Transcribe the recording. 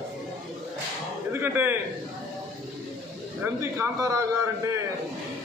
ఎందుకంటే గ్రంథి కాంతారావు గారంటే.